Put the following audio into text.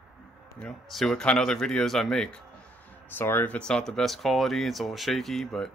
You know, see what kind of other videos I make. Sorry if it's not the best quality, it's a little shaky, but